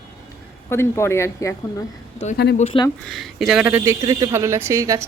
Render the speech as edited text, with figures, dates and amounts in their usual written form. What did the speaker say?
কদিন পরে আর কি, এখন নয়। তো এখানে বসলাম, এই জায়গাটাতে দেখতে দেখতে ভালো লাগছে। এই গাছ।